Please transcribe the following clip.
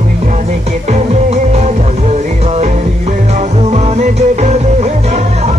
मियाने के तले हैं, आजा जरी वाले नीले आसमाने के तले हैं।